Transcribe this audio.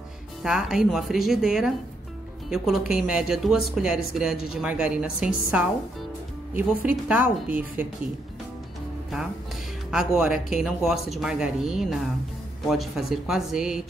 Tá? Aí numa frigideira, eu coloquei em média 2 colheres grandes de margarina sem sal e vou fritar o bife aqui, tá? Agora, quem não gosta de margarina, pode fazer com azeite.